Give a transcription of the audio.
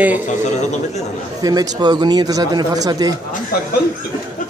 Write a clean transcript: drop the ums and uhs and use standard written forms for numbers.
Þið meiddist báðu ykkur níunda sætinu, fallsæti.